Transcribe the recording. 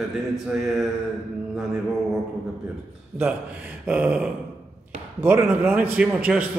Jedinica je na nivou okruga Pirot. Da. Gore na granici ima često